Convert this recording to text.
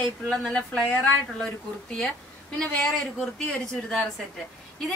ടൈപ്പുള്ള നല്ല ഫ്ലെയർ ആയിട്ടുള്ള ഒരു കുർത്തിയെ, പിന്നെ വേറെ ഒരു കുർത്തി, ഒരു ചുരിദാർ സെറ്റ്.